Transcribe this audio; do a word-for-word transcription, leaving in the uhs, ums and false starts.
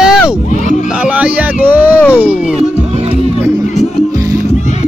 Tá lá e é gol!